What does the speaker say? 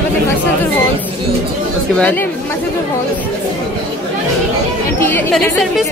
Muscles और walls. उसके बाद पहले मसल्स और वॉल्स। पहले सरफेस।